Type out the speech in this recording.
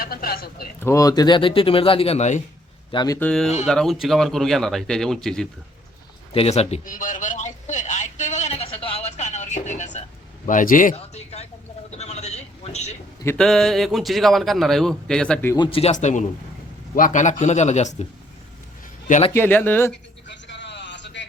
पण त्रास होतोय. हो, त्याची आता ट्रीटमेंट झाली का नाही ते आम्ही तर जरा उंची गव्हाण करून घेणार आहे त्याच्या उंचीची इथं त्याच्यासाठी. बरं बरं, ऐकतोय ऐकतोय बघा ना कसा तो आवाज कानावर घेतोय कसा. बायजे. ते काय करणार तुम्ही मला त्याची उंचीची? इथं एक उंचीची गव्हाण करणार आहे हो त्याच्यासाठी, उंची जास्त आहे म्हणून वाकाय लागते ना त्याला जास्त, त्याला केल्यानं. खर्च करा असं.